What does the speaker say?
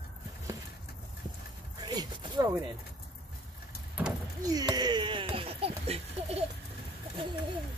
Ready? Throw it in. Yeah!